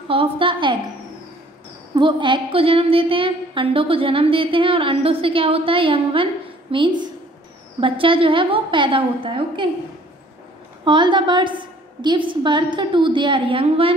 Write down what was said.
Of the egg. वो egg को जन्म देते हैं, अंडों को जन्म देते हैं, और अंडों से क्या होता है, young one means बच्चा जो है वो पैदा होता है। Okay, all the birds gives birth to their young one.